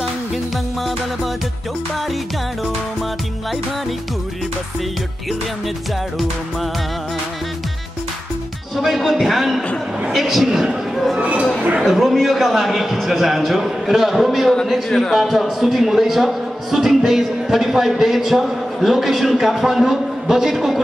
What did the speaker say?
घिन्ताङ मादल बज्यो त्यो पारी डाँडोमा, तिमीलाई भनी कुरी बसे यो टिर्याउने जाडोमा। सबैको ध्यान एकछिन रोमियोका लागि खिच्न चाहन्छु। र रोमियो नेक्स्ट विकबाट सुटिङ हुँदैछ। Shooting days 35 days छ। लोकेसन काठमाडौँ। बजेटको।